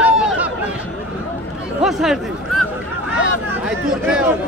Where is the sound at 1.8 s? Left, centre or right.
Centre.